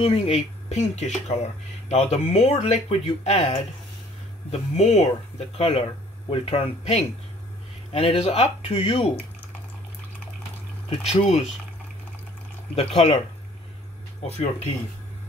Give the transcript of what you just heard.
Assuming a pinkish color. Now the more liquid you add, the more the color will turn pink. And it is up to you to choose the color of your tea.